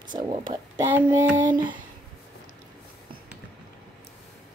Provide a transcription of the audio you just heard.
So we'll put them in.